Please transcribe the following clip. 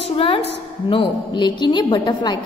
Students? No, लेकिन ये butterfly.